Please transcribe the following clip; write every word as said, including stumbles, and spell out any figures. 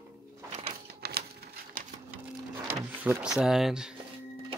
Flip side.